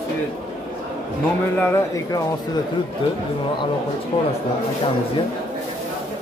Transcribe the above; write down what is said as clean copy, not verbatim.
Nomerlari ekran ostida turibdi. Bemalol aloqaga chiqaverasizlar akamizga.